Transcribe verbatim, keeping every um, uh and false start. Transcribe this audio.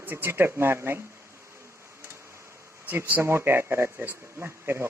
ते चिटकणार नाही. चिप्स मोठ्या आकाराचे असतात ना, तर.